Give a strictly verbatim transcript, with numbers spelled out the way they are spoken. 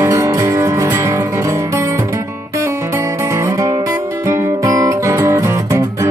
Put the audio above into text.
(no speech)